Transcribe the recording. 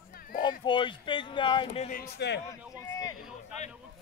Come on, boys, big 9 minutes there.